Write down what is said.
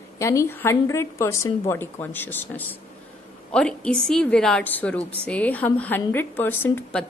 यानी 100% body consciousness. और इसी विराट स्वरूप से हम 100%